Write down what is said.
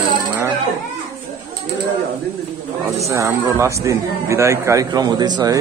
आज चाहिँ हाम्रो लास्ट दिन बिदाई कार्यक्रम हुँदैछ है।